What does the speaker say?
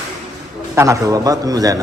টানা শো বাবা, তুমি যায় না।